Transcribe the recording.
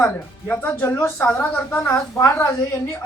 आल्या. याचा जल्लोष साजरा करतानाच बाळराजे यांनी.